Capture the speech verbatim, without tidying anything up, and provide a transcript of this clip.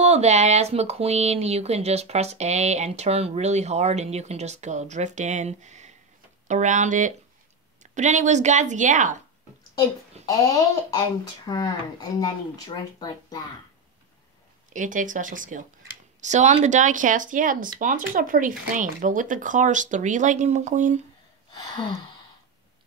That as McQueen, you can just press A and turn really hard and you can just go drift in around it. But anyways, guys, yeah. It's A and turn, and then you drift like that. It takes special skill. So on the diecast, yeah, the sponsors are pretty faint, but with the Cars three Lightning McQueen,